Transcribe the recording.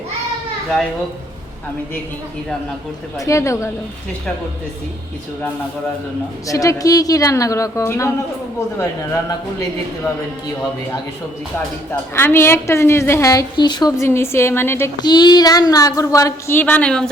যাই হোক, আমি দেখি কি রান্না করতে পারি। খেয়ে দাও গেল। চেষ্টা করতেছি কিছু রান্না করার জন্য। সেটা কি কি রান্না করবো কও না? কি রান্না করবো বলতে পারি না, রান্না করলেই দেখতে পাবেন কি হবে। আগে সবজি কাটি, তারপর। আমি একটা জিনিস দেখাই কি সবজি নিচে, মানে এটা কি রান্না করবো আর কি বানাইবো।